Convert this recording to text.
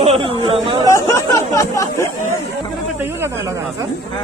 कईयों जगह लगा है सर।